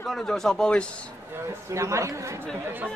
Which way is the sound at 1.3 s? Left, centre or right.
Right.